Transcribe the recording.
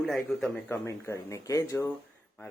લાગ્યું તમે કમેન્ટ કરીને કહેજો.